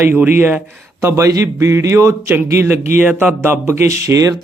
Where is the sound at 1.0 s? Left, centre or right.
Right.